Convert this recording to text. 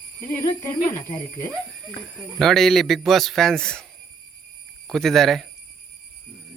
ನೋಡಿ, ಇಲ್ಲಿ big boss fans ಕೂತಿದ್ದಾರೆ.